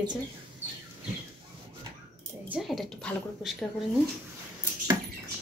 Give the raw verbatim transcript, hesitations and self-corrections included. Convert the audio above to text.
এই যে এটা একটু ভালো করে পরিষ্কার করে নিই।